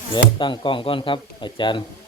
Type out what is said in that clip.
เดี๋ยวตั้งกล้องก่อนครับ อาจารย์